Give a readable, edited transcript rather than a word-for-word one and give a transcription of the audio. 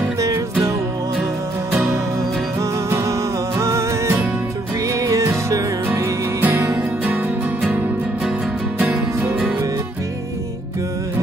There's no one to reassure me. So it'd be good.